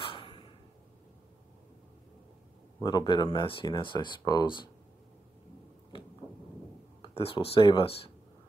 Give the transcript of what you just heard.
A little bit of messiness, I suppose. But this will save us.